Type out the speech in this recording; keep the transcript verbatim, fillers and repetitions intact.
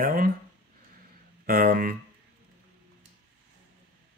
Down. Um,